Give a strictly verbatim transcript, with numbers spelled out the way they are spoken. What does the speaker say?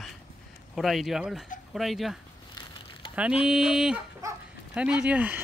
보라 이리 와, 얼른. 보라 이리 와. 다니, 다니 이리 와.